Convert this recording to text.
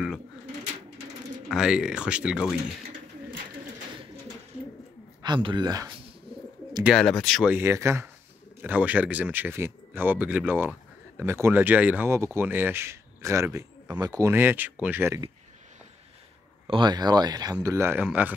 هاي خشت القوية الحمد لله. قالبت شوي هيك، الهواء شرقي زي ما أنتم شايفين، الهواء بقلب لورا، لما يكون لجاي الهواء بكون ايش؟ غربي، لما يكون هيك بكون شرقي. وهاي رايح الحمد لله يوم آخر.